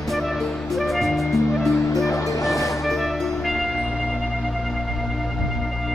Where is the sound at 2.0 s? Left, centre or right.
Left.